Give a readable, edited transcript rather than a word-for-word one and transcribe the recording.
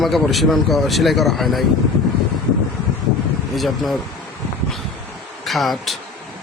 কাপড় সেলাই করা হয় নাই। এই যে আপনার খাট।